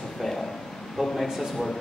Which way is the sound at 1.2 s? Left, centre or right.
Centre.